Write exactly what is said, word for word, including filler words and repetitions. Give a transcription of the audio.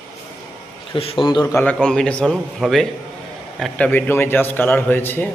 খুব সুন্দর colour combination হবে। একটা বেডরুমে জাস্ট কালার হয়েছে।